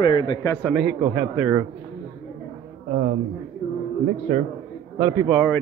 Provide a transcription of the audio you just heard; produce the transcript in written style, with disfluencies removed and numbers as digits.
The Casa Mexico had their mixer. A lot of people are already.